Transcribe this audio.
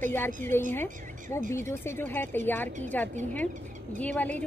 तैयार की गई हैं वो बीजों से जो है तैयार की जाती हैं। ये वाले जो।